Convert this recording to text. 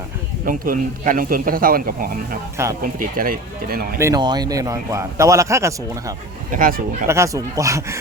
ลงทุนการลงทุนก็เท่าๆกันกับหอมนะครับ ครับ ผลผลิตจะได้น้อย ได้น้อยได้น้อยกว่า แต่ว่าราคาก็สูงนะครับ ราคาสูงครับ ราคาสูงกว่า